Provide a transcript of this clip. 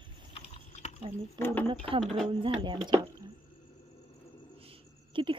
आणि पूर्ण खांबरवून झाले आमच्या. किती.